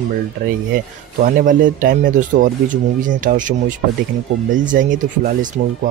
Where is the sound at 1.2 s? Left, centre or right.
Right.